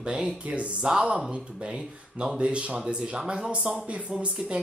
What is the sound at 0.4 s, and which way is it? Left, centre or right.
Speech, right.